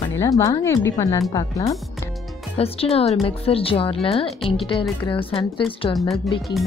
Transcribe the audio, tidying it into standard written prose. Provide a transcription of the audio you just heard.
பண்ணிடலாம். வாங்க எப்படி பண்ணலான்னு பார்க்கலாம். ஃபஸ்ட்டு நான் ஒரு மிக்சர் ஜாரில் என்கிட்ட இருக்கிற சன்ஃபீஸ்ட் ஒரு மில்க் பிக்கி.